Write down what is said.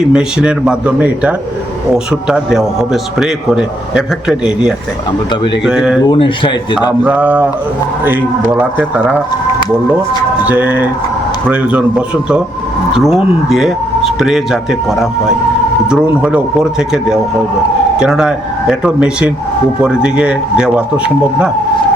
মেশিনের মাধ্যমে এটা ওষুধটা দেওয়া হবে স্প্রে করে এফেক্টেড এরিয়াতে। আমরা দাবি রেখেছি ড্রোনের সাহায্যে। আমরা এই বলাতে তারা বলল যে প্রয়োজন বশত ড্রোন দিয়ে স্প্রে যাতে করা হয়। ড্রোন হলে উপর থেকে দেওয়া হবে, কেননা এত মেশিন উপরের দিকে দেওয়া তো সম্ভব না।